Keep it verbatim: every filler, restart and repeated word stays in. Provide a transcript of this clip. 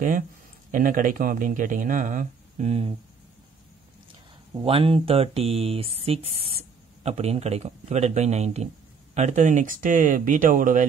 என்ன கிடைக்கும் அப்படின்னு கேட்டிங்கன்னா one thirty six அப்படின்னு கிடைக்கும், divided by nineteen. அடுத்தது நெக்ஸ்ட்டு பீட்டாவோட வேல்யூ.